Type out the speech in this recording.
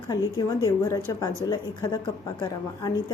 खाली किंवा देवघराच्या बाजूला एखादा कप्पा करावा आणि त्या.